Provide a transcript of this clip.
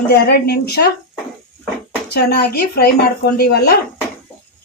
ಒಂದೆರಡು ನಿಮಿಷ ಚೆನ್ನಾಗಿ ಫ್ರೈ ಮಾಡ್ಕೊಂಡಿವಲ್ಲ.